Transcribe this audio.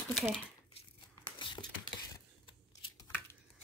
Okay.